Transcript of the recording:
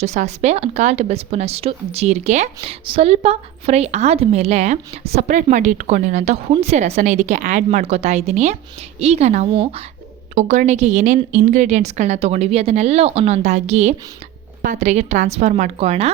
ಸಾಸಿವೆ, ಒಂದು 1/4 ಟೇಬಲ್ ಸ್ಪೂನಷ್ಟು ಜೀರಿಗೆ. ಸ್ವಲ್ಪ ಫ್ರೈ ಆದಮೇಲೆ ಸಪ್ರೇಟ್ ಮಾಡಿ ಇಟ್ಕೊಂಡಿರೋಂಥ ಹುಣಸೆ ರಸನ ಇದಕ್ಕೆ ಆ್ಯಡ್ ಮಾಡ್ಕೋತಾ ಇದ್ದೀನಿ. ಈಗ ನಾವು ಒಗ್ಗರಣೆಗೆ ಏನೇನು ಇಂಗ್ರೀಡಿಯೆಂಟ್ಸ್ಗಳನ್ನ ತೊಗೊಂಡಿವಿ ಅದನ್ನೆಲ್ಲ ಒಂದೊಂದಾಗಿ ಪಾತ್ರೆಗೆ ಟ್ರಾನ್ಸ್ಫರ್ ಮಾಡ್ಕೊಳ್ಳೋಣ.